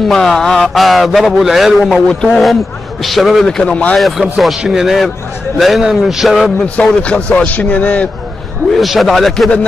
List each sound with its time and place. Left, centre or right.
0.1 s a man's voice: centre
2.0 s a man's voice: centre
4.4 s a man's voice: centre
6.6 s a man's voice: centre
8.7 s a man's voice: centre